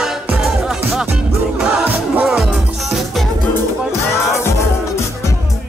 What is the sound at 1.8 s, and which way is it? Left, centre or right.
Music, centre.